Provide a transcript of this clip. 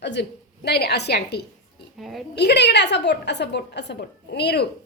अजून नाही नाही, अशी अंगठी. इकडे इकडे, असा बोट, असा बोट, असा बोट. नीरू.